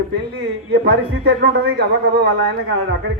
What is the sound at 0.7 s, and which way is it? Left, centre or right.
A man's voice, right.